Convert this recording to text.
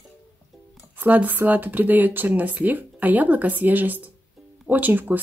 Сладость салату придает чернослив, а яблоко – свежесть. Очень вкусно.